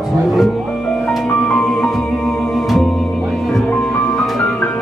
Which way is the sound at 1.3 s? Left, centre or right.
Centre.